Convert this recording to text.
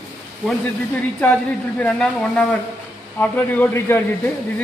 Once it will be recharged, it will be run on 1 hour. After you go to recharge it, this